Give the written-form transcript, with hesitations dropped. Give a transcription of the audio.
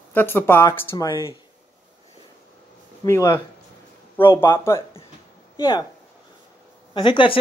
That's the box to my Mila robot, but yeah, I think that's